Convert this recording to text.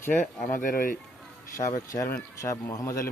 আমাদের ওই সাবেক চেয়ারম্যান সাহেব মোহাম্মদ আলী।